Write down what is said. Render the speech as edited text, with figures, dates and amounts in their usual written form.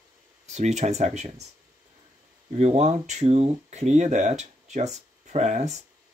Three transactions. If you want to clear that, just press.